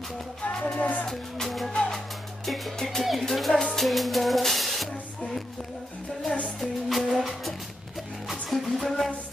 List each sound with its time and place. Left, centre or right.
0.5 s music: centre
0.7 s speech: left
1.0 s music: centre
6.6 s music: centre